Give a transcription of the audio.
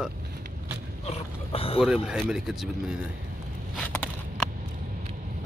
وريهم الحيمه اللي كتجبد من هنا.